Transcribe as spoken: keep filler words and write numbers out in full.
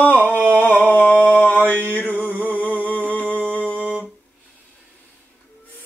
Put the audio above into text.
いる。